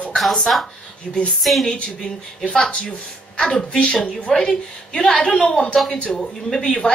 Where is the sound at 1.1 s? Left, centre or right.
Left.